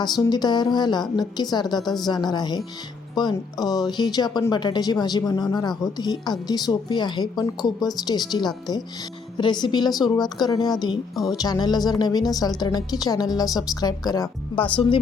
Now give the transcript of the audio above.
बासुंदी तयार व्हायला नक्कीच अर्धा तास जाणार आहे, पण ही जी आपण बटाट्याची भाजी बनवणार आहोत ही अगदी सोपी आहे, पण खूपच टेस्टी लागते. रेसिपीला सुरुवात करण्याआधी चॅनलला जर नवीन असाल तर नक्की चॅनलला सबस्क्राईब करा. बासुंदी.